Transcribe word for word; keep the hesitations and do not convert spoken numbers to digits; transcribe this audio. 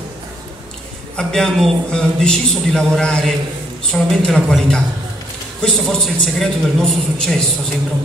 Abbiamo eh, deciso di lavorare solamente la qualità. Questo forse è il segreto del nostro successo, sembra un